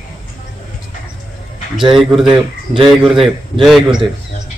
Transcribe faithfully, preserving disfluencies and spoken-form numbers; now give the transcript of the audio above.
Jai Gurudev, Jai Gurudev, Jai Gurudev.